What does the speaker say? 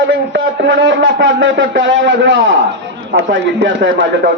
मिनिटात मनोरला पाडलं होतं, टाळ्या वाजवा. असा इतिहास आहे माझ्या.